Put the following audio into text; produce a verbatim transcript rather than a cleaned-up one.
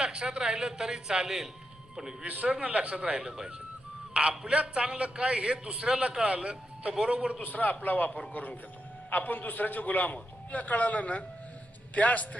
लक्षात राहिलं तरी चालेल, पण विसरणं लक्षात राहिलं पाहिजे. आपल्यात चांगलं काय हे दुसऱ्याला कळालं तर बरोबर दुसरा आपला वापर करून घेतो, आपण दुसऱ्याचे गुलाम होतो. कळालं ना त्या स्त्री.